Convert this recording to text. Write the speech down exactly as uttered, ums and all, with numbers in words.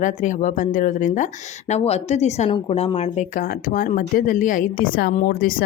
ಶಿವರಾತ್ರಿ ಹಬ್ಬ ಬಂದಿರೋದ್ರಿಂದ ನಾವು ಹತ್ತು ದಿವಸನೂ ಕೂಡ ಮಾಡಬೇಕಾ ಅಥವಾ ಮಧ್ಯದಲ್ಲಿ ಐದು ದಿವಸ, ಮೂರು ದಿವಸ.